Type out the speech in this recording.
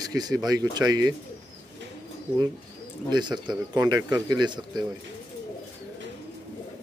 किसी भाई को चाहिए वो ले सकता है, कांटेक्ट करके ले सकते हैं भाई।